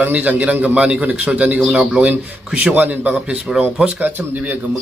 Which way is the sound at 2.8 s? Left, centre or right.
Right.